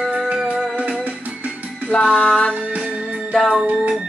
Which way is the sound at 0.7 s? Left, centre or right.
Right.